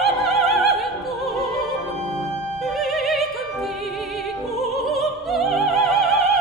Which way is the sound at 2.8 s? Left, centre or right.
Centre.